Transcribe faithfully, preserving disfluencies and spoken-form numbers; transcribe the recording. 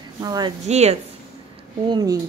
Молодец. Умненький.